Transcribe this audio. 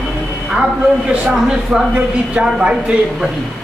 आप लोगों के सामने सुहेलदेव जी चार भाई थे, एक बहन।